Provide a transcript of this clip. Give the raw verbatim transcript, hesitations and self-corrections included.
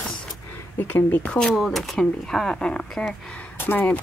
It can be cold, it can be hot, I don't care. My